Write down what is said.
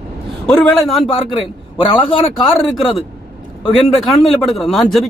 ஒருவேளை நான் பார்க்கிறேன், ஒரு அழகான கார் இருக்கிறது என்ற கண்ணில் படுகிறது, நான் ஜெபிக்க.